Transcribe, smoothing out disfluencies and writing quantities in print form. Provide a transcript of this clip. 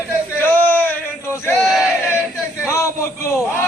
జై మా బొగ్గు.